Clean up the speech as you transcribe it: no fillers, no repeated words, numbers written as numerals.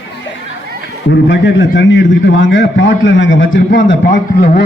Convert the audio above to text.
ஒரு பக்கெட்ல தண்ணி எடுத்துக்கிட்டு வாங்க. பாட்டில் நாங்க வச்சிருப்போம். அந்த பாட்டில்.